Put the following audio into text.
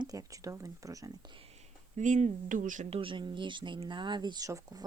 Як чудово він пружинить. Він дуже-дуже ніжний, навіть шовковий.